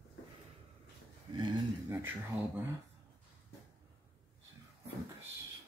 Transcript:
And you've got your hall bath. Focus.